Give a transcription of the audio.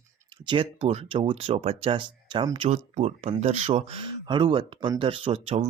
Jetpur 1450, Jamjodhpur 1500, Halvad 1526.